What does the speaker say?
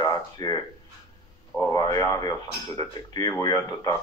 Akcije, javio sam se detektivu i eto tako.